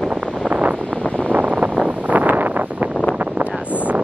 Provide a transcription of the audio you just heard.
Das.